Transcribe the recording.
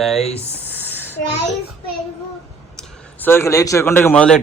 Rice, rice, పెరుగు. So ఇక late చేయకుండా ఇక మొదలెట్.